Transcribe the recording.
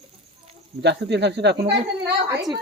जास्त तेल टाकू नको.